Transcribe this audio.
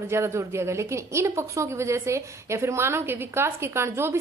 ज्यादा जोर दिया गया। लेकिन इन पक्षों की वजह से या फिर मानव के विकास के कारण जो भी